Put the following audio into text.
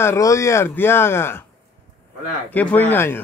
Rodi Arteaga. Hola. ¿Qué fue un año?